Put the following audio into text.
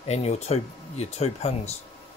and your two pins.